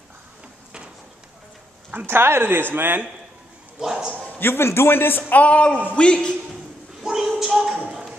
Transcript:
I'm tired of this, man. What? You've been doing this all week. What are you talking about?